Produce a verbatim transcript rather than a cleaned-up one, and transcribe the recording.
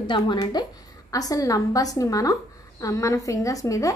చూద్దాము అని అంటే అసలు నంబర్స్ని మనం మన ఫింగర్స్ మీద.